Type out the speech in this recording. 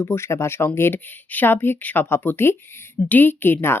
যুব সেবা সংঘের সাবেক সভাপতি ডি.কে নাগ।